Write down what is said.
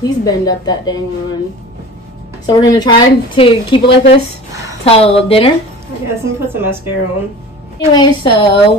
Please bend up that dang one. So we're gonna try to keep it like this till dinner. I guess let me put some mascara on. Anyway, so.